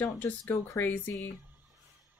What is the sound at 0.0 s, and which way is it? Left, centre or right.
Speech, left.